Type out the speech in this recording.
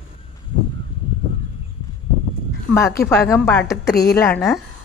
ബാക്കി ഭാഗം പാർട്ട് 3-യിലാണ്.